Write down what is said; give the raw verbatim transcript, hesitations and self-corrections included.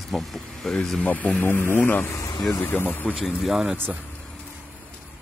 Iz Mapudunguna, jezika Mapuche Indijanaca.